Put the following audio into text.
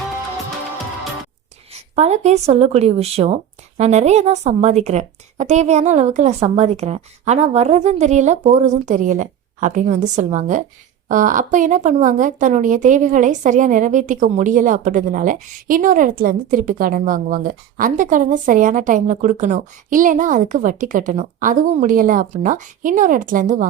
பல பேர் சொல்லக்கூடிய விஷயம், நான் நிறைய தான் சம்பாதிக்கிறேன், தேவையான அளவுக்கு நான் சம்பாதிக்கிறேன், ஆனால் வர்றதும் தெரியல போகிறதும் தெரியலை அப்படின்னு வந்து சொல்லுவாங்க. அப்போ என்ன பண்ணுவாங்க, தன்னுடைய தேவைகளை சரியாக நிறைவேற்றிக்க முடியலை அப்படின்றதுனால இன்னொரு இடத்துல இருந்து திருப்பி கடன் வாங்குவாங்க. அந்த கடனை சரியான டைமில் கொடுக்கணும், இல்லைன்னா அதுக்கு வட்டி கட்டணும். அதுவும் முடியலை அப்படின்னா இன்னொரு இடத்துல இருந்து.